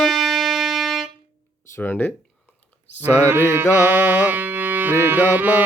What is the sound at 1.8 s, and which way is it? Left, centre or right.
Speech, left.